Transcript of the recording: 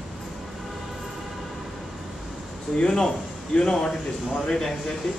So you know what it is, moderate anxiety.